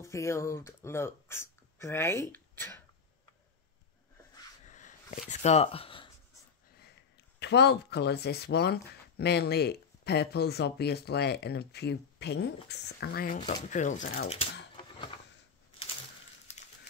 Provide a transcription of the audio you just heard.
Field looks great. It's got 12 colours, this one, mainly purples obviously, and a few pinks, and I ain't got the drills out.